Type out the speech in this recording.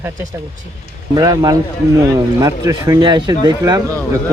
চেষ্টা করছি। আমরা মাত্র শুনে এসে দেখলাম।